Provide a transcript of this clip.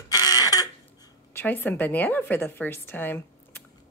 Try some banana for the first time.